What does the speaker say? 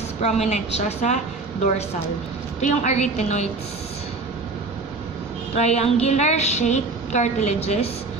Prominent siya sa dorsal. Ito yung arytenoids. Triangular shaped cartilages.